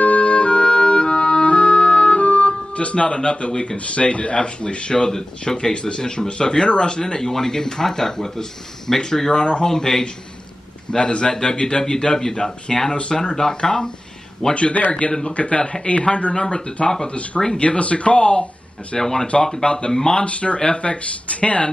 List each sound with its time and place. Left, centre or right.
0.0 s music: left
3.7 s speech: left; by 9.3 s centre
9.3 s speech: left
9.7 s speech: centre
10.9 s speech: left
11.2 s speech: left
14.5 s a man's voice: left
18.9 s speech: left
19.9 s speech: centre
20.2 s speech: left